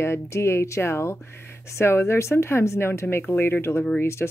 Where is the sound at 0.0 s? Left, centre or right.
Left.